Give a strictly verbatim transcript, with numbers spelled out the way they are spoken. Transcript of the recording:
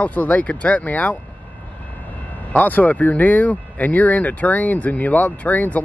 So they can check me out. Also, if you're new and you're into trains and you love trains a